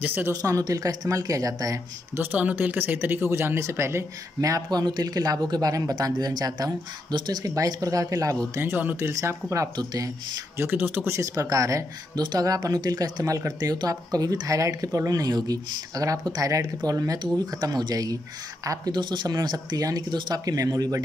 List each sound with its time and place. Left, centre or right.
0.0 s speech: right
0.3 s speech: right
2.1 s speech: right
8.5 s speech: right
9.1 s speech: right
9.8 s speech: right
10.6 s speech: right
11.1 s speech: right
12.2 s speech: right
18.9 s speech: right